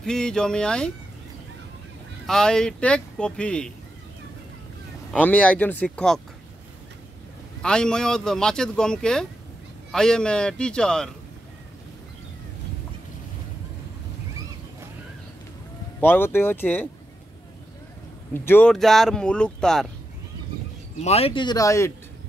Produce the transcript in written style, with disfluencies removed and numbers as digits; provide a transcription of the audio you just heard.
Coffee ᱡᱚᱢᱮᱭᱟᱭ᱾ I take coffee. আমি একজন শিক্ষক। ᱟᱧ ᱢᱚᱭᱚᱫ ᱢᱟᱪᱮᱫ ᱜᱚᱢᱠᱮ᱾ I am a teacher. পরবর্তী হচ্ছে জোর যার মুলুক তার। Might is right.